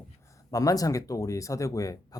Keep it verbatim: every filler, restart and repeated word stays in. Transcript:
만만치 않게 또 우리 서대구에.